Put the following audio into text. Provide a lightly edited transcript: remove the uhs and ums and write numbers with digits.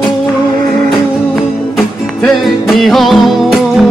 Take me home.